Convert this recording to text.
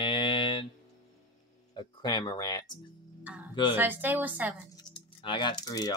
And a Cramorant. Good. So I stay with 7. I got 3.